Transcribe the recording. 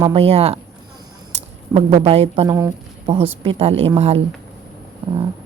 Mamaya magbabayad pa ng pa-hospital, eh mahal.